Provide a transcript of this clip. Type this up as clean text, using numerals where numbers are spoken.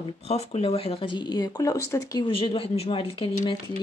ال prof، كل واحد غادي، كل أستاذ كيوجد واحد مجموعة الكلمات.